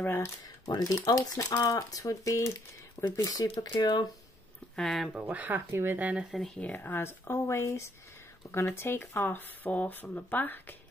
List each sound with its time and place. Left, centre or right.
0.0 s speech: left
0.7 s speech: left
3.7 s speech: left
4.7 s speech: centre
5.1 s speech: centre
5.9 s speech: centre
6.3 s speech: centre
6.6 s speech: left